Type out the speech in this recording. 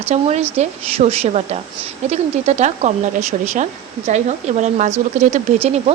কাঁচামরিচ দিয়ে সর্ষে বাটা, এতে কিন্তু তিতাটা কম লাগে সরিষার। যাই হোক, এবার আমি মাছগুলোকে যেহেতু ভেজে নিব।